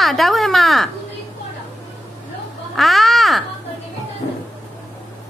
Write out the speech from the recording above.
ଡାବୁ ହେମା। ଆ।